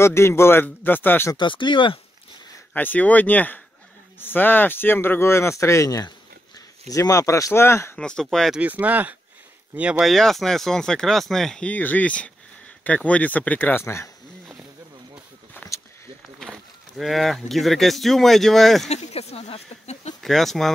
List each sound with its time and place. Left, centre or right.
0.0 s speech: left
2.7 s speech: left
7.9 s speech: centre
8.5 s speech: right
10.0 s speech: centre
11.6 s speech: left
13.8 s speech: left
16.3 s speech: centre
20.2 s speech: centre